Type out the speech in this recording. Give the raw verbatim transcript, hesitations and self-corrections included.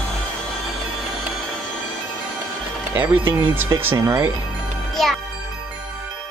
Everything needs fixing, right? Yeah.